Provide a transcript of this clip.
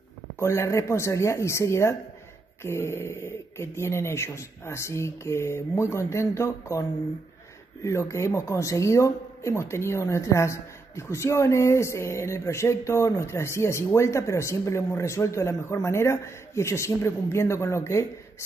Con la responsabilidad y seriedad que tienen ellos. Así que muy contento con lo que hemos conseguido. Hemos tenido nuestras discusiones en el proyecto, nuestras idas y vueltas, pero siempre lo hemos resuelto de la mejor manera y ellos siempre cumpliendo con lo que